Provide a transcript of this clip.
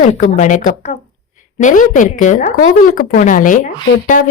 அனைவருக்கும் வணக்கம். நிறைய பேருக்கு கோவிலுக்கு போனாலே தொட்டா.